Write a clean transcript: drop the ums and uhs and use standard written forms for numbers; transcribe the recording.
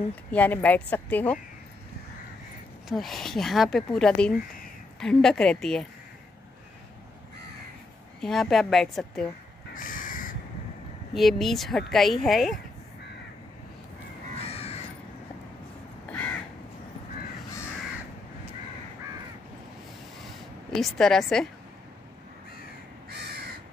यानी बैठ सकते हो। तो यहाँ पे पूरा दिन ठंडक रहती है, यहाँ पे आप बैठ सकते हो। ये बीच हट का ही है। इस तरह से।